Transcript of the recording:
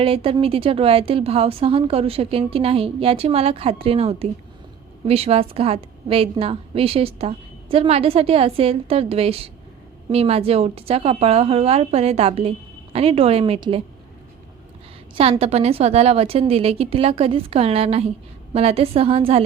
तर मी तिच्या डोळ्यातील भाव सहन करू शकेन की नाही याची मला खात्री नव्हती. विश्वासघात, वेदना, विशेषतः जर माझ्यासाठी असेल तर द्वेष. मी माझे ओठ तिच्या कपाळावर हळुवारपणे दाबले आणि डोळे मिटले. शांतपणे स्वतःला वचन दिले की तिला कधीच कळणार नाही. मला ते सहन झाले.